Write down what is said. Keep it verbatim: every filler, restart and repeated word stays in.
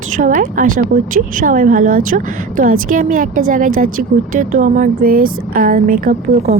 সবাই? আশা করছি সবাই ভালো আছো। তো আজকে আমি একটা জায়গায় যাচ্ছি ঘুরতে, তো আমার ড্রেস আর মেকআপ পুরো।